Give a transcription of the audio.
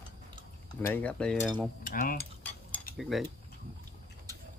Để gấp đi mông. Ăn. Trước đi.